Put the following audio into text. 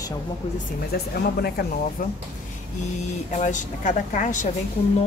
Alguma coisa assim. Mas essa é uma boneca nova. E elas, cada caixa vem com o nome.